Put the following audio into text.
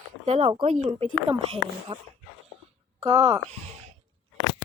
แล้วเราก็ยิงไปที่กำแพงครับ ก็